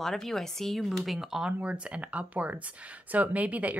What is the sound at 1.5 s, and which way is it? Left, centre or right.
Speech, right.